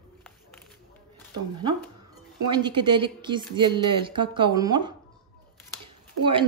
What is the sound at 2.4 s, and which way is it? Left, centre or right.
Speech, centre.